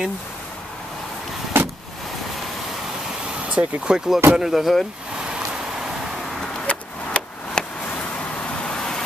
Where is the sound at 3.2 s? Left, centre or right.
Right.